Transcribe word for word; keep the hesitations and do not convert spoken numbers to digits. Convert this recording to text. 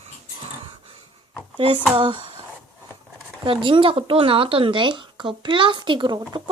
그래서 그 닌자고 또 나왔던데 그 플라스틱으로 조금.